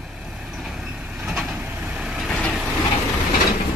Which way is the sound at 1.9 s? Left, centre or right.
Centre.